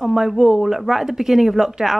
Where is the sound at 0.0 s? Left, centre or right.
Centre.